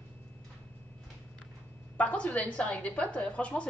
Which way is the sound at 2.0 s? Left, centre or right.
Centre.